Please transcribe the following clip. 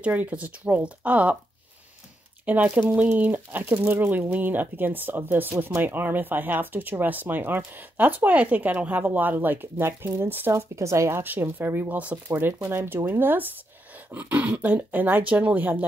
Dirty because it's rolled up. And I can literally lean up against this with my arm if I have to, to rest my arm. That's why I think I don't have a lot of like neck pain and stuff, because I actually am very well supported when I'm doing this. And I generally have neck